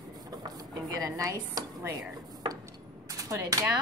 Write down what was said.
And get a nice layer. Put it down.